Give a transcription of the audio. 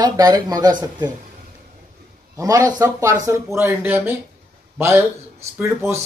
आप डायरेक्ट मंगा सकते हैं। हमारा सब पार्सल पूरा इंडिया में bye speed post.